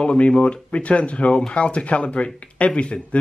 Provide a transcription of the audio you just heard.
Follow me mode, return to home, how to calibrate everything.